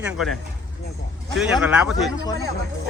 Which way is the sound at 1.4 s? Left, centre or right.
Centre.